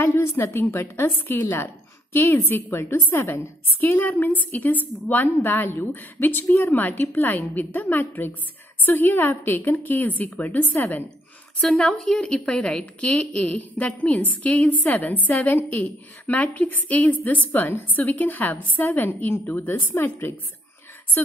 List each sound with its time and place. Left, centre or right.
0.0 s a woman's voice: left
11.7 s a woman's voice: centre; by 20.3 s left